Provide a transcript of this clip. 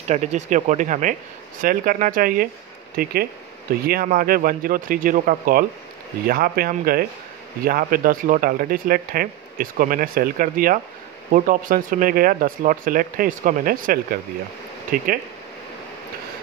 Strategies के according हमें cell करना चाहिए, ठीक है। तो ये हम आ गए 1030 का कॉल, यहाँ पे हम गए, यहाँ पे 10 lot already select हैं, इसको मैंने सेल कर दिया। पुट ऑप्शंस पे मैं गया, 10 लॉट सिलेक्ट है, इसको मैंने सेल कर दिया, ठीक है।